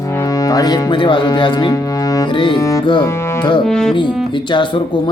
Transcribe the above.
पाळी एकमध्ये वाजवते आज मी. रे, ग, ध, नी हे चार स्वर कोमल.